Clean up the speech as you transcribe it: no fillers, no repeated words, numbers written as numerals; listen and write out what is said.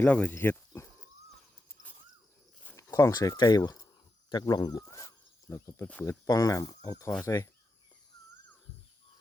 เราก็สิเฮ็ด คลองใส่ไก่บ่ จักล่องบุ แล้วก็ไปเปิดปล่องน้ำเอาท่อใส่